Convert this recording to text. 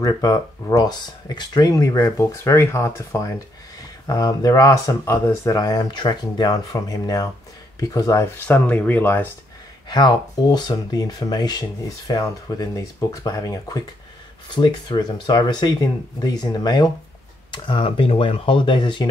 Ripper Ross. Extremely rare books, very hard to find. There are some others that I am tracking down from him now because I've suddenly realized how awesome the information is found within these books by having a quick flick through them. So I received these in the mail. Been away on holidays, as you